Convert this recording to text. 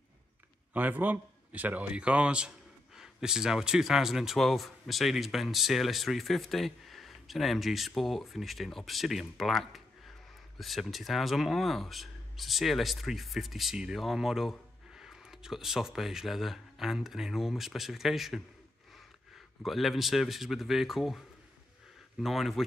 Hi everyone, it's Ed at RU Cars. This is our 2012 Mercedes-Benz CLS 350. It's an AMG Sport finished in obsidian black with 70,000 miles. It's a CLS 350 CDI model. It's got the soft beige leather and an enormous specification. We've got 11 services with the vehicle, 9 of which